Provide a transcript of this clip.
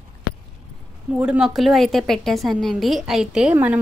3 మొక్కలు అయితే పెట్టేశానండి. అయితే మనం